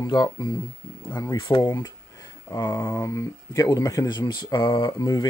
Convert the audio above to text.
Up and reformed, get all the mechanisms moving.